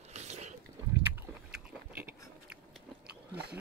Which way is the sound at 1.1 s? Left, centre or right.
Centre.